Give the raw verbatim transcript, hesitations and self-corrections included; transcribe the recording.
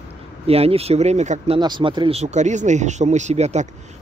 И они все время как на нас смотрели с укоризной, что мы себя так.